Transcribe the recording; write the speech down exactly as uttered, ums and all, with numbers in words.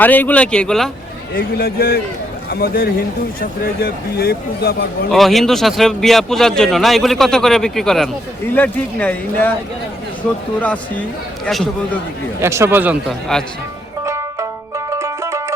আর এইগুলা কি এগুলা? এইগুলা যে আমাদের হিন্দু শাস্ত্রে যে বিয়ে পূজা পার্বণ। ও, হিন্দু শাস্ত্রে বিয়া পূজার জন্য না? এগুলি কত করে বিক্রি করেন? এগুলা ঠিক নাই, এগুলা সত্তর আশি একশো পর্যন্ত বিক্রি হয়। একশো পর্যন্ত, আচ্ছা।